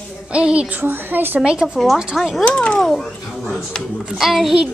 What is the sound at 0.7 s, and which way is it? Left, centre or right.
Speech, right.